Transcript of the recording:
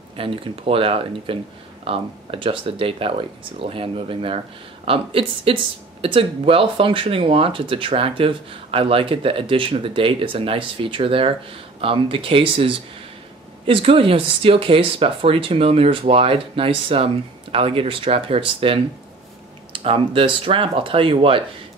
And you can pull it out and you can adjust the date that way. You can see the little hand moving there. It's a well-functioning watch. It's attractive. I like it. The addition of the date is a nice feature there. The case is good. You know, it's a steel case, about 42 millimeters wide. Nice alligator strap here. It's thin. The strap, I'll tell you what,